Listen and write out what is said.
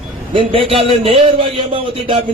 ನೀನ್ ಬೇಕಾದ್ರೆ ನೇರವಾಗಿ ಹೇಮಾವತಿ ಡ್ಯಾಮ್.